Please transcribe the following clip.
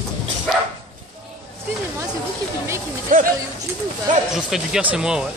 Excusez-moi, c'est vous qui filmez, qui mettez sur YouTube ou pas? Geoffrey Ducard, c'est moi, ouais.